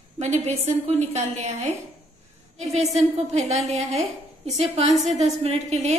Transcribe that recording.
मैंने बेसन को निकाल लिया है। बेसन को फैला लिया है। इसे 5 से 10 मिनट के लिए।